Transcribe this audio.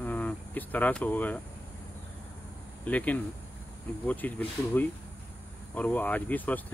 किस तरह से हो गया, लेकिन वो चीज़ बिल्कुल हुई और वो आज भी स्वस्थ हैं।